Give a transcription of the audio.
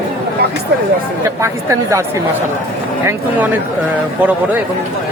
Pakistani jersey. এটা Pakistani jersey মাশাআল্লাহ। হ্যাংতুং অনেক বড় বড় এবং